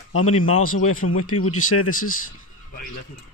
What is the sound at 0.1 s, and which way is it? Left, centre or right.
Speech, left.